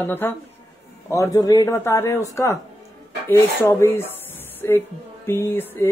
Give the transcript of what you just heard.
था। और जो रेट बता रहे हैं उसका 1.24, 1.20,